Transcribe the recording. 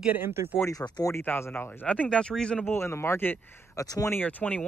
Get an M340 for $40,000. I think that's reasonable in the market. A 20 or 21.